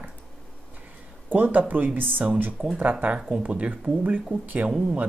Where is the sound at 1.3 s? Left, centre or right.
Right.